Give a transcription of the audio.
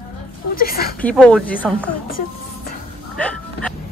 오지상. 비버 오지상. 진짜.